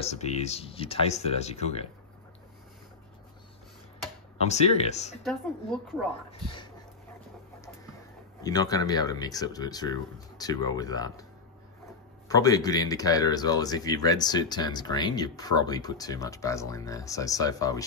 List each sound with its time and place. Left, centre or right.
0.0 s speech: centre
4.5 s speech: centre
5.2 s speech: centre
8.4 s speech: centre
12.3 s speech: centre